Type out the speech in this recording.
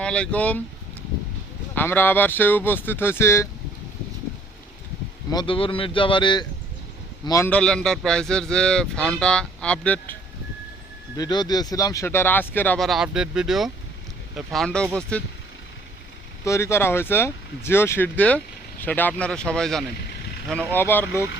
আলাইকুম। আমরা আবার সে উপস্থিত হয়েছি মধুপুর মির্জাবাড়ি মন্ডল এন্টারপ্রাইজের যে ফার্মটা আপডেট ভিডিও দিয়েছিলাম, সেটার আজকের আবার আপডেট ভিডিও। ফার্মটা উপস্থিত তৈরি করা হয়েছে জিও শিট দিয়ে, সেটা আপনারা সবাই জানেন। এখানে ওভারলুক।